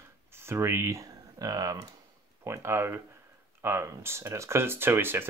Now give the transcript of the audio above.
3.0 ohms, and it's because it's 2SF.